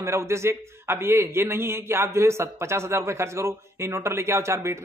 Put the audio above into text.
मेरा उद्देश्य एक, अब ये नहीं है कि आप जो है 50,000 रुपए खर्च करो, इन्वर्टर लेके आओ, 4 बैटरी।